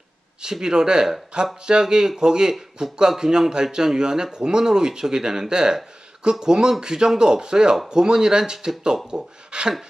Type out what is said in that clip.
11월에 갑자기 거기 국가균형발전위원회 고문으로 위촉이 되는데 그 고문 규정도 없어요. 고문이란 직책도 없고.